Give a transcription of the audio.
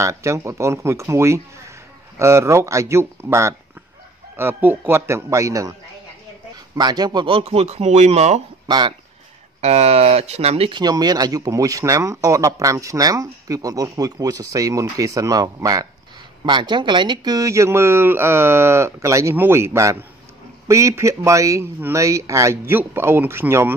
អញ្ចឹងបងប្អូនក្មួយក្មួយរកអាយុបាទពួកគាត់ទាំង3ហ្នឹងបាទអញ្ចឹងបងប្អូនក្មួយក្មួយមកបាទឆ្នាំនេះខ្ញុំមានអាយុ6ឆ្នាំអូ15ឆ្នាំគឺបងប្អូនក្មួយក្មួយសរសេរមុនគេសិនមកបាទបាទអញ្ចឹងកន្លែងនេះគឺយើងមើលកន្លែងនេះមួយបាទ2/3នៃអាយុប្អូនខ្ញុំ។